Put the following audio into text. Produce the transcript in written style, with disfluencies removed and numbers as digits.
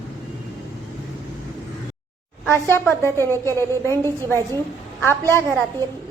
अशा पद्धतीने केलेली भेंडीची भाजी आपल्या घरातील.